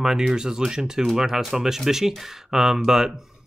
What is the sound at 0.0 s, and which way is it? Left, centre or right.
Speech, centre.